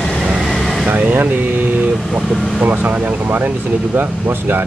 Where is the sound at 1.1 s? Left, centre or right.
Right.